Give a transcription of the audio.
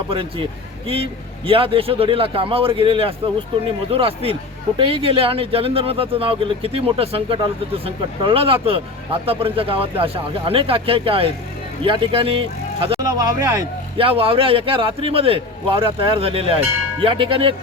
आतापर्यंतची की या देशोधडीला कामावर गेलेले असतं, ऊसतोडणी मजूर असतील, कुठेही गेले आणि जालिंदरनाथाचं नाव गेलं, किती मोठं संकट आलं तर ते संकट टळलं जातं. आतापर्यंतच्या गावातल्या अशा अनेक आख्यायिका आहेत. या ठिकाणी हजारला वावऱ्या आहेत. या वावऱ्या एका रात्रीमध्ये वावऱ्या तयार झालेल्या आहेत. या ठिकाणी एक.